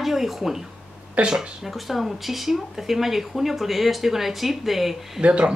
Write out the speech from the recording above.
Mayo y junio. Eso es. Me ha costado muchísimo decir mayo y junio porque yo ya estoy con el chip de otros.